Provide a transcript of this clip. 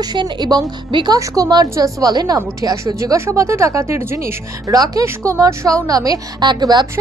সেন এবং বিকাশ কুমার জয়সওয়ালের নাম উঠে আসে। জিজ্ঞাসাবাদে ডাকাতির জিনিস রাকেশ কুমার সাউ নামে এক ব্যবসায়ী।